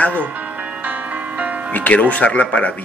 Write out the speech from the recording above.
Y quiero usarla para bien.